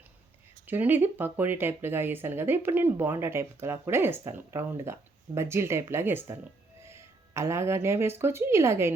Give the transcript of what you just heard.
చూడండి, ఇది పకోడీ టైప్గా వేసాను కదా. ఇప్పుడు నేను బోండా టైప్లా కూడా వేస్తాను, రౌండ్గా బజ్జీల టైప్ లాగా వేస్తాను. అలాగనే వేసుకోవచ్చు, ఇలాగైనా.